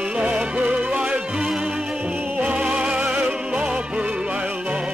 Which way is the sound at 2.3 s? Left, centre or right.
Right.